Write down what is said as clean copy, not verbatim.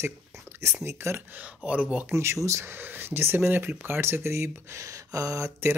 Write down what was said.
Sneaker और walking shoes, जिसे मैंने फ़्लिपकार्ट से करीब 13।